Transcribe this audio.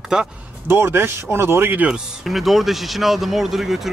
DoorDash, ona doğru gidiyoruz. Şimdi DoorDash için aldığım order'ı götür.